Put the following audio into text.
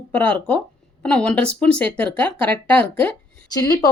சூப்பராக இருக்கும். இப்போ நான் 1.5 ஸ்பூன் சேர்த்துருக்கேன், கரெக்டாக இருக்குது. சில்லி.